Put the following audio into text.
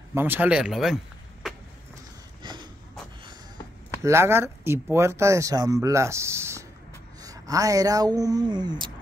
Vamos a leerlo, ven. Lagar y Puerta de San Blas. Ah, era un...